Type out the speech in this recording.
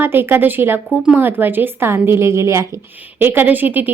एकादशीला खूप महत्त्वाचे स्थान दिले गेले आहे. एकादशी तिथी.